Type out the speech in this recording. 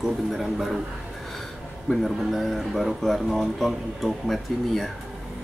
Gue beneran baru, bener-bener baru kelar nonton untuk match ini ya.